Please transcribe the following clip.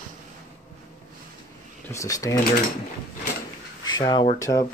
Just a standard shower tub.